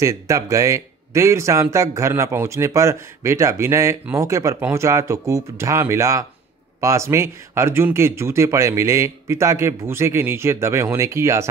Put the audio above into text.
से दब गए। देर शाम तक घर न पहुंचने पर बेटा विनय मौके पर पहुंचा तो कूप ढहा मिला। पास में अर्जुन के जूते पड़े मिले। पिता के भूसे के नीचे दबे होने की आशंका।